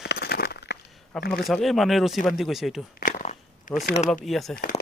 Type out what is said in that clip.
আপোনালোকে চাওক, এই মানুহে ৰছী বান্ধি গৈছে, এইটো ৰছীৰ অলপ ই আছে।